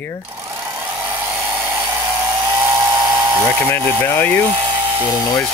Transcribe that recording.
Here. Recommended value. A little noise.